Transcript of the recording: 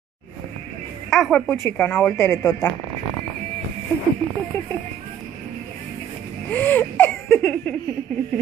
Ah, juepuchica, una volteretota.